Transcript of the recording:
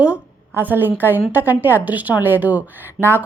అసలు ఇంకా ఇంతకంటే అదృష్టం లేదు నాకు.